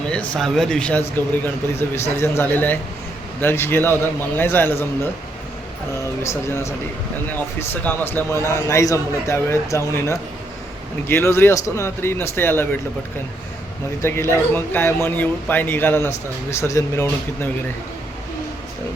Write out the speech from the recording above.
म्हणजे सहाव्या दिवशी आज गौरी गणपतीचं विसर्जन झालेलं आहे. दक्ष गेला होता, मला नाही जायला जमलं विसर्जनासाठी, कारण ऑफिसचं काम असल्यामुळे ना नाही जमलं त्यावेळेत जाऊन येणं. आणि गेलो जरी असतो ना तरी नसतं यायला भेटलं पटकन. मग तिथं गेल्यावर मग काय मन येऊ पाय निघाला नसतं विसर्जन मिरवणुकीतनं वगैरे. तर.